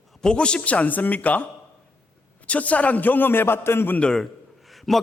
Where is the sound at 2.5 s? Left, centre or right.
Left.